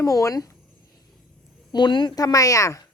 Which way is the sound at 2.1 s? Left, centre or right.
Left.